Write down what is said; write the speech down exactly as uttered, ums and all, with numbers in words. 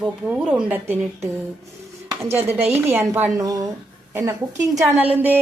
ಪೂರ ಉಂಡತ್ತೆ ನೆಟ್ಟು. ಅಂಚ ಅದು ಡೈಲಿ ಅನ್ ಪಣ್ಣು ಎನ್ನ ಕುಕ್ಕಿಂಗ್ ಚಾನಲ್.